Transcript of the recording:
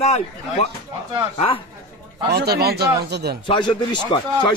নাই। হ্যাঁ, 50 50 50 দেন। 630 কয়।